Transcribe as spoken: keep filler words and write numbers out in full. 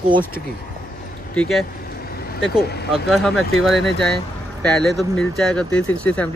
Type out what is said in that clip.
Cost की, ठीक है। देखो अगर हम एक्टिवा लेने जाएं, पहले तो मिल जाया करती है सिक्सटी सेवेंटी।